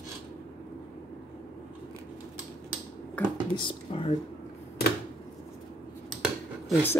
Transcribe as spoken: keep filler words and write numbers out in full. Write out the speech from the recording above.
Cut this part. There's